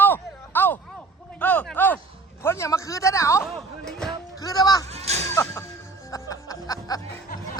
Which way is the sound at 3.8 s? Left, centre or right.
Centre.